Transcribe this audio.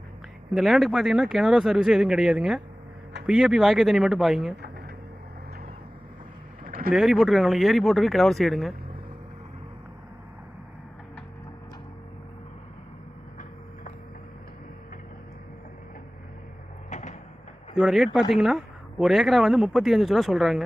இந்த லேண்டுக்கு பார்த்தீங்கன்னா கிணறோ சர்வீஸோ எதுவும் கிடையாதுங்க. பிஏபி வாய்க்கால் தண்ணி மட்டும் பாயுங்க. இந்த ஏரி போட்டிருக்காங்களா, ஏரி போட்டிருக்கு கிழவர் சைடுங்க. இதோட ரேட் பார்த்தீங்கன்னா ஒரு ஏக்கரா வந்து 35 ரூபா சொல்கிறாங்க.